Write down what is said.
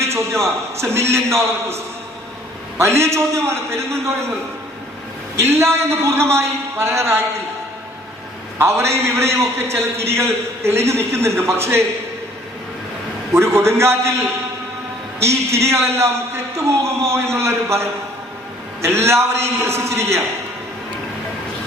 ചോദ്യമാണ്. Million dollar question. വലിയ ചോദ്യമാണ്, തരുന്നുണ്ടോ എന്നുള്ളത്. ഇല്ല എന്ന് പൂർണ്ണമായി പറയാറായിട്ടില്ല. അവിടെയും ഇവിടെയും ഒക്കെ ചില തിരികൾ തെളിഞ്ഞു നിൽക്കുന്നുണ്ട്. പക്ഷേ ഒരു കൊടുങ്കാറ്റിൽ ഈ തിരികളെല്ലാം കെട്ടുപോകുമോ എന്നുള്ളൊരു ഭയം എല്ലാവരെയും ഗ്രസിച്ചിരിക്കുകയാണ്.